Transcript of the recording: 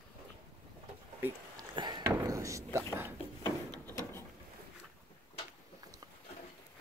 はい、出した。